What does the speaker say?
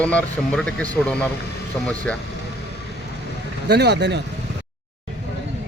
सोडवणार, 100% सोडवणार समस्या. धन्यवाद, धन्यवाद.